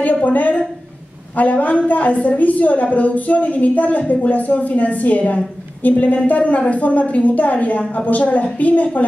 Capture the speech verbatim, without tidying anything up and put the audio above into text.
Poner a la banca al servicio de la producción y limitar la especulación financiera, implementar una reforma tributaria, apoyar a las pymes con la